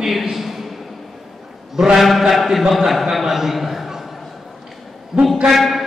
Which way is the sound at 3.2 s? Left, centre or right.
Centre.